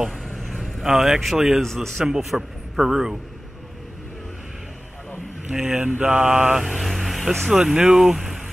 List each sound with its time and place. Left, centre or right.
0.0 s vehicle: centre
1.6 s speech: centre
2.0 s a man's voice: centre
5.8 s mantra: right
6.7 s vehicle: centre
7.7 s a man's voice: centre